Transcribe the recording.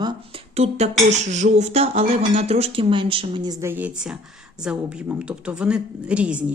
Тут також жовта, але вона трошки менша, мені здається, за об'ємом. Тобто вони різні.